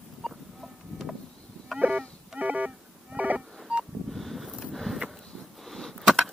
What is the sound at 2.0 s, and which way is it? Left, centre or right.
Music, centre.